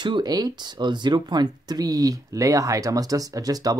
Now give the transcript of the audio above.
28 or 0.3 layer height. I must just double